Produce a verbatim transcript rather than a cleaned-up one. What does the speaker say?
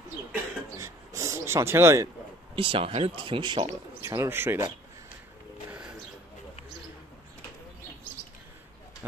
上千个，一想还是挺少的，全都是睡袋。